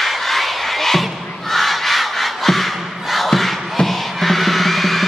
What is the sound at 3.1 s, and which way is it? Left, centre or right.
Music, centre.